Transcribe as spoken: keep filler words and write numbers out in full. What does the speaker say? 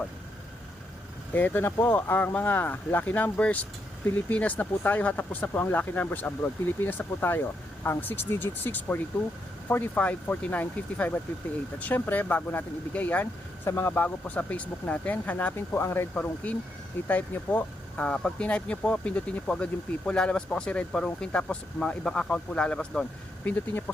Ito na po ang mga lucky numbers. Pilipinas na po tayo ha. Tapos na po ang lucky numbers abroad. Pilipinas na po tayo. Ang six digit six, forty-two, forty-five, forty-nine, fifty-five at fifty-eight. At syempre, bago natin ibigay yan sa mga bago po sa Facebook natin, hanapin po ang Red Parunquin. I-type nyo po. Uh, pag tinype nyo po, pindutin nyo po agad yung people. Lalabas po kasi Red Parunquin, tapos mga ibang account po lalabas doon. Pindutin nyo po.